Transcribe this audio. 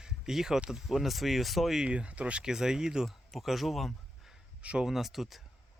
Їхав тут на свою сою, трошки заїду, покажу вам, що у нас тут.